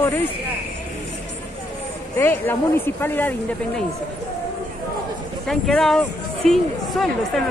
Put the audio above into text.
De la Municipalidad de Independencia. Se han quedado sin sueldo, están.